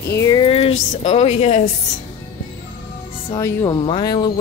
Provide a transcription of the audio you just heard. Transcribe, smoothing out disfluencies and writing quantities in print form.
Ears. Oh yes. Saw you a mile away.